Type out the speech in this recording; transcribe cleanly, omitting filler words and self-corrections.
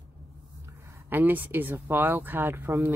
And this is a file card from